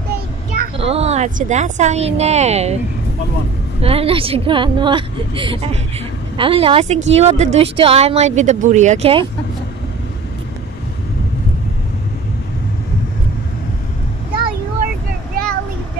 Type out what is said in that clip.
Oh, আচ্ছা, that's how you know. I'm not a grandma. I think you are the dushto, I might be the buri, okay? No, you are the really,